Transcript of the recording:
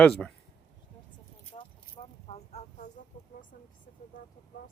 Mü? 4 sefer daha toplarım. Fazla toplarsan 2 sefer daha toplarsın.